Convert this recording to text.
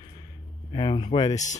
And where this